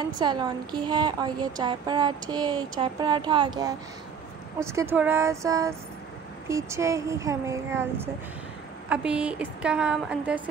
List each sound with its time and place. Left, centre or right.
0.2 s a woman's voice: centre